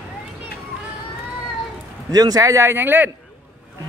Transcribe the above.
Dừng xe dậy nhanh lên.